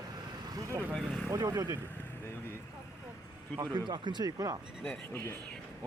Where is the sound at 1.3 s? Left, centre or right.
Right.